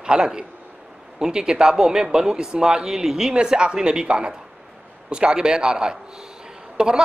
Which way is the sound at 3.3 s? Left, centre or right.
Right.